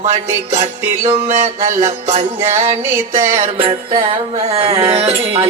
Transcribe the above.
മണി കട്ടിലുമേ നല്ല പഞ്ഞണി തേർമെത്തമേ.